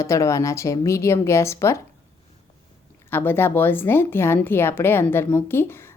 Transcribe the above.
તળવાના છે. Medium gas પર આ બધા બોલ્સને ધ્યાનથી આપણે અંદર મૂકી.